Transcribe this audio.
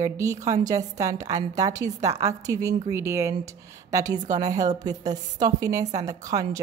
Decongestant, and that is the active ingredient that is going to help with the stuffiness and the